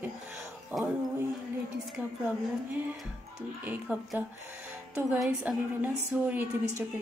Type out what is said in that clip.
और वही लेडीज़ का प्रॉब्लम है। तो एक हफ्ता तो गाइस अभी मैं ना सो रही थी बिस्तर पे।